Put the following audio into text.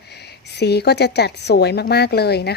สีก็จะจัดสวยมากๆเลยนะคะ